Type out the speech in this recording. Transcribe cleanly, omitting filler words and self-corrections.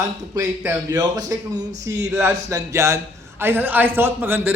To play Temyo kasi kung si Lance nandyan, I thought maganda.